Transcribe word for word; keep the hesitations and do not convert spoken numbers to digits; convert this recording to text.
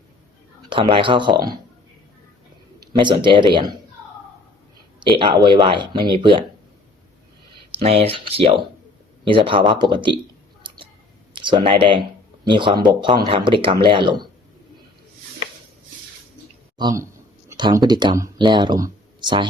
ทำลายข้าวของ ไม่สนใจเรียน เอะอะโวยวายไม่มีเพื่อน นายเขียวมีสภาวะปกติ ส่วนนายแดงมีความบกพร่องทางพฤติกรรมและอารมณ์ พร่องทางพฤติกรรมและอารมณ์สา